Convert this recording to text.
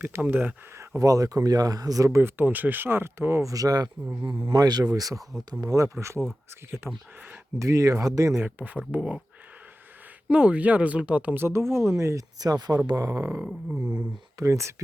Там, де валиком я зробив тонший шар, то вже майже висохло там, але пройшло скільки там 2 години, як пофарбував. Ну, я результатом задоволений. Ця фарба, в принципі,